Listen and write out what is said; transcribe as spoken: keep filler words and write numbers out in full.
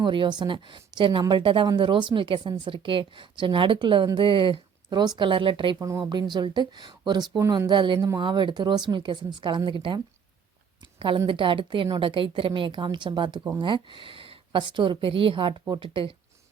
ஒரு யோசனை. சரி, நம்மள்ட்ட தான் வந்து rose milk essence இருக்கே, ஸோ நடுக்குள்ளே வந்து ரோஸ் கலரில் ட்ரை பண்ணுவோம் அப்படின்னு சொல்லிட்டு ஒரு ஸ்பூன் வந்து அதுலேருந்து மாவு எடுத்து rose milk essence கலந்துக்கிட்டேன். கலந்துட்டு அடுத்து என்னோடய கைத்திறமையை காமிச்சேன் பார்த்துக்கோங்க. ஃபஸ்ட்டு ஒரு பெரிய ஹார்ட் போட்டுட்டு.